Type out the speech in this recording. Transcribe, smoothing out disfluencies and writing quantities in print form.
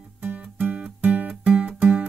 (no speech)